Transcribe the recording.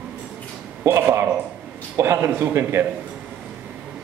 U abbaaro waxa halkan isugu kan keenay.